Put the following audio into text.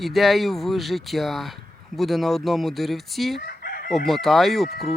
Ідею в життя. Буде на одному деревці, обмотаю, обкручу.